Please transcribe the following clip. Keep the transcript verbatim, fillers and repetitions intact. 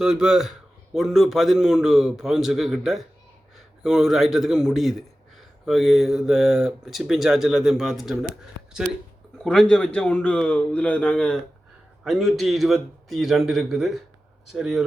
So இப்போ ஒன்று பதிமூன்று பவுன்ஸுக்கு கிட்ட ஒரு ஐட்டத்துக்கு முடியுது. ஓகே, இந்த ஷிப்பிங் சார்ஜ் எல்லாத்தையும் பார்த்துட்டோம்னா சரி, குறைஞ்சபட்சம் ஒன்று இதில் நாங்கள் அஞ்சூற்றி இருபத்தி ரெண்டு இருக்குது. சரி.